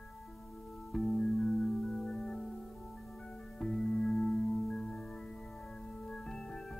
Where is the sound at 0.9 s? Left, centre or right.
Centre.